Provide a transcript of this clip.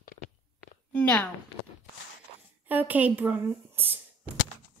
No. Okay, Brunt.